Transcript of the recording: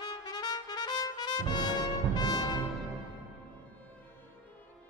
(no speech)